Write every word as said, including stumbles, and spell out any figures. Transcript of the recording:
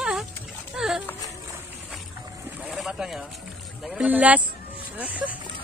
Padang ya. Belas.